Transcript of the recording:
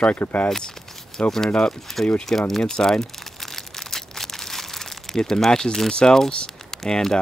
Strikerpads. Let's open it up, show you what you get on the inside. You get the matches themselves and